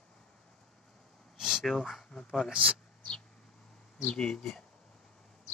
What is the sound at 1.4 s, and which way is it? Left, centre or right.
Speech, centre.